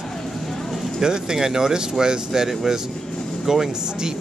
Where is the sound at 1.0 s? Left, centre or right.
Right.